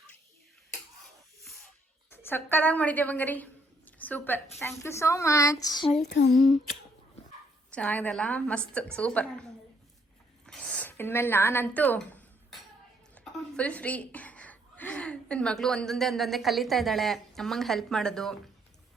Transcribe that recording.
ಸಕ್ಕದಾಗಿ ಮಾಡಿದ್ದೆ ಬಂಗಾರಿ, super. Thank you so much. Welcome. ಚೆನ್ನಾಗಿದೆ ಅಲ್ಲ? ಮಸ್ತ್, ಸೂಪರ್. ಇನ್ಮೇಲೆ ನಾನಂತೂ ಫುಲ್ ಫ್ರೀ. ನನ್ನ ಮಗಳು ಒಂದೊಂದೇ ಒಂದೊಂದೇ ಕಲಿತಾ ಇದ್ದಾಳೆ ಅಮ್ಮಂಗೆ ಹೆಲ್ಪ್ ಮಾಡೋದು.